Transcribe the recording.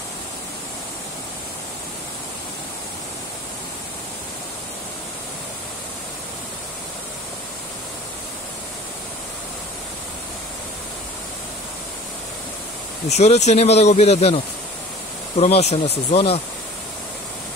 И шо рече, нема да го биде денот. Промашена сезона.